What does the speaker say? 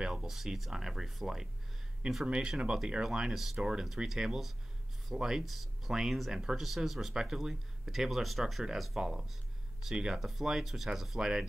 Available seats on every flight. Information about the airline is stored in three tables: flights, planes, and purchases, respectively. The tables are structured as follows. So you got the flights, which has a flight ID.